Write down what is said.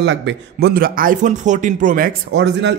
লাগবে। বন্ধুরা, iPhone 14 Pro Max original.